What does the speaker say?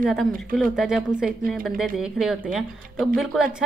ज़्यादा मुश्किल होता है जब उसे इतने बंदे देख रहे होते हैं, तो बिल्कुल अच्छा।